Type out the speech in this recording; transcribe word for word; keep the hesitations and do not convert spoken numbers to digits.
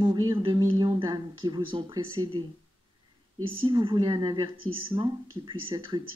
Mourir deux millions d'âmes qui vous ont précédé. Et si vous voulez un avertissement qui puisse être utile,